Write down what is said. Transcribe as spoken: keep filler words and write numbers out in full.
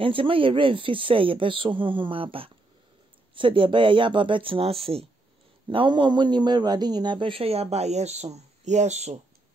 Nti ma yɛwerɛ mfi sɛ yɛbɛso honhom aba, sɛdeɛ ɛbɛyɛ yɛaba bɛtena ase na wɔn a wɔnnim Awurade nyinaa bɛhwɛ yɛn aba a yɛsom yɛso.